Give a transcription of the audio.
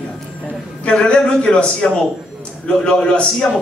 Que en realidad no es que lo hacíamos, lo hacíamos.